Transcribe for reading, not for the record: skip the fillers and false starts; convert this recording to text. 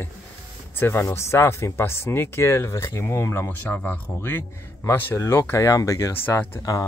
צבע נוסף עם פס ניקל וחימום למושב האחורי, מה שלא קיים בגרסת.